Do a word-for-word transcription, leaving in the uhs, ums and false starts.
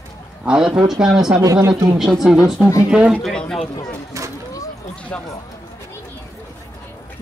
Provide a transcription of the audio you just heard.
Ale počkáme samozrejme, kým všetci dostúpite.